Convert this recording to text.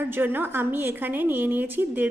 জন্য আমি এখানে নিয়ে নিয়েছি 1.5।